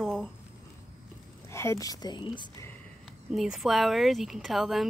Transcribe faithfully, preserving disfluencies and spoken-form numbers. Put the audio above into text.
Little hedge things. And these flowers, you can tell them.